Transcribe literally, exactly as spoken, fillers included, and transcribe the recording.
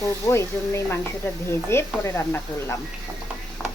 করবো, এই জন্যই মাংসটা ভেজে পরে রান্না করলাম।